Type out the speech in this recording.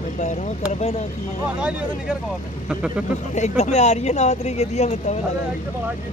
पैरों करबे ना किया एकदम आ रही है ना उतरी के दिया मैं तब लगा।